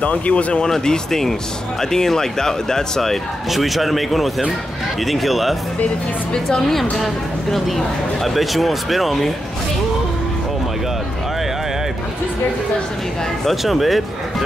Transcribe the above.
Donkey was in one of these things. I think in like that side. Should we try to make one with him? You think he'll laugh? Babe, if he spits on me, I'm gonna leave. I bet you won't spit on me. Oh my God. All right, all right, all right. I'm too scared to touch them, you guys. Touch them, babe.